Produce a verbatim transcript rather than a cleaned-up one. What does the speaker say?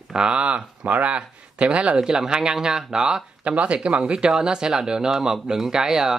Đó, mở ra thì mình thấy là được chia làm hai ngăn ha. Đó, trong đó thì cái phần phía trên nó sẽ là được nơi mà đựng cái.